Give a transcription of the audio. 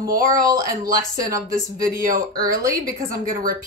Moral and lesson of this video early because I'm going to repeat.